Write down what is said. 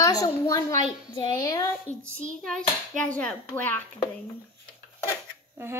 There's one right there. You see, guys? There's a black thing.